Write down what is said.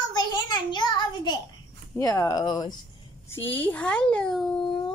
Over here and you're over there. Yeah. See, hello.